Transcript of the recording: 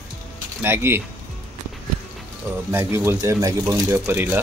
Maggi, Maggi बोलते, Maggi बनवून द्या परीला.